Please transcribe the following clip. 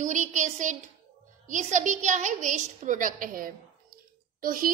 Uric acid, ये सभी क्या है, वेस्ट प्रोडक्ट है। तो।